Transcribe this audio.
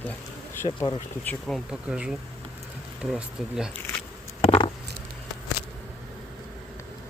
Ще пару штучок вам покажу. Просто для.